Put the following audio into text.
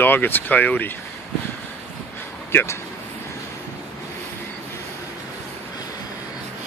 Dog, it's a coyote. Get.